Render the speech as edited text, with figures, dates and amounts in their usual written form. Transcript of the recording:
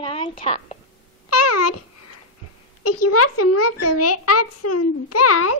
On top. And if you have some left over, add some of that.